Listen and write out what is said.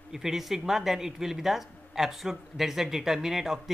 If it is sigma, then it will be the absolute, that is the determinant of